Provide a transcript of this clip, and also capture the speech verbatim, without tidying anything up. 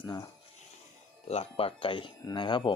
นะ หลักปากไก่นะครับผม